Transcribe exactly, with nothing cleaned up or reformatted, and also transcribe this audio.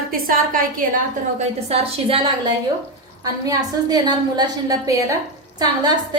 ते सार काय केला तर हो का, इथं सार शिजायला लागलाय ह्यो आणि मी असंच देणार मुलाशींना प्यायला, चांगलं असतं.